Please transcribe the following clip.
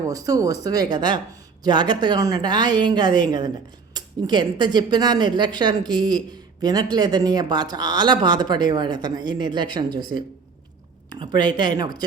వస్తువు వస్తువే కదా, జాగ్రత్తగా ఉండండి. ఏం కాదు ఏం కాదండి. ఇంకెంత చెప్పినా నిర్లక్ష్యానికి వినట్లేదని చాలా బాధపడేవాడు అతను ఈ నిర్లక్ష్యం చూసి. అప్పుడైతే ఆయన ఒక